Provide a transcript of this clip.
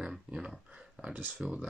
You know, I just feel that.